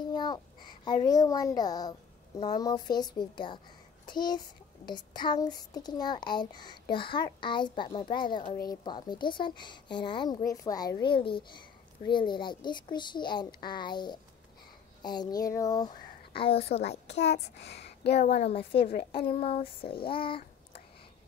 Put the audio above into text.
Out. I really want the normal face with the teeth, the tongue sticking out, and the heart eyes, but my brother already bought me this one, and I'm grateful. I really, really like this squishy, and you know, I also like cats. They're one of my favorite animals, so yeah.